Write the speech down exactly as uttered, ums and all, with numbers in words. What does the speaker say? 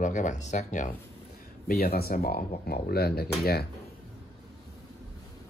Đó các bạn xác nhận. Bây giờ ta sẽ bỏ vật mẫu lên để kiểm tra.